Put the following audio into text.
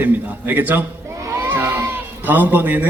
됩니다. 알겠죠? 자, 다음번에는.